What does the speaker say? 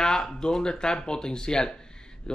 ¿Dónde está el potencial?